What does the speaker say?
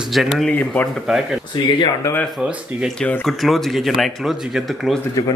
It's generally important to pack. So you get your underwear first, you get your good clothes, you get your night clothes, you get the clothes that you're going